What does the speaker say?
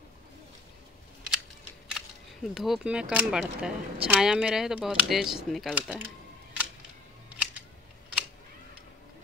धूप में कम बढ़ता है, छाया में रहे तो बहुत तेज़ निकलता है।